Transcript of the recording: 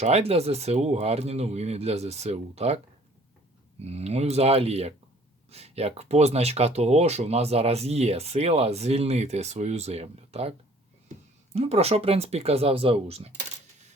Для ЗСУ, гарні новини для ЗСУ, так? Ну і взагалі, як позначка того, що в нас зараз є сила звільнити свою землю, так? Ну, про що, в принципі, казав Залужний.